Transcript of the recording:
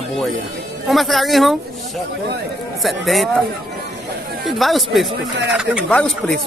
Boa aí. Como é essa galinha, irmão? 70. Tem vários preços, pessoal. Tem vários preços.